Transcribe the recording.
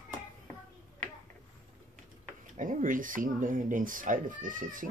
I never really seen the inside of this. It seems